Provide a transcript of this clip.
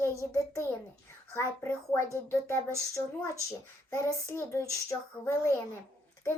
Дитини. Хай приходять до тебе щоночі, переслідують щохвилини. Ти